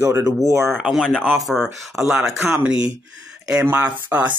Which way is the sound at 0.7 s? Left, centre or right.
Centre.